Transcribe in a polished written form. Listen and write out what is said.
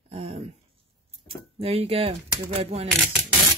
There you go. The red one is